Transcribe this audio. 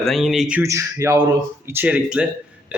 Yine 2-3 yavru içerikli.